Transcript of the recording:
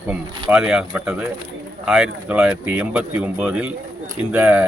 பாதையாகப்பட்டது. 1989இல் இந்த